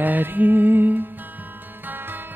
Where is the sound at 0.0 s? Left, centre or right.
Right.